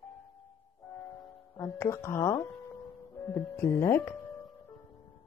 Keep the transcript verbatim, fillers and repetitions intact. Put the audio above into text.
غنطلقها بالدلاك.